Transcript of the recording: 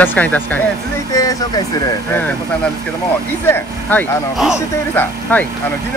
確かに確かに。続いて紹介する、店舗さんなんですけども、以前、フィッシュテールさん、宜野